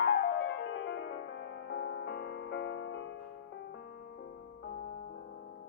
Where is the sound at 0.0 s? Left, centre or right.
Left.